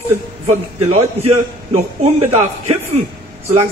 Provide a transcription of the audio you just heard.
Von den Leuten hier noch unbedarft kiffen, solange